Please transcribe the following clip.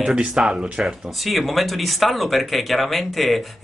Di stallo, certo. Sì, un momento di stallo perché chiaramente.